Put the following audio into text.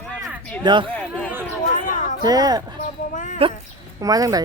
เดี๋ยว แท้ มาจังได